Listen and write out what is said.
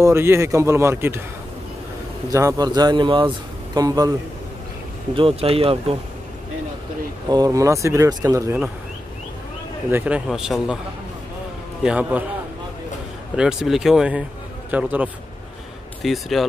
और ये है कंबल मार्केट, जहाँ पर जाए नमाज, कंबल जो चाहिए आपको और मुनासिब रेट्स के अंदर जो है ना, देख रहे हैं माशाअल्लाह। यहाँ पर रेट्स भी लिखे हुए हैं चारों तरफ, 30 रियाल।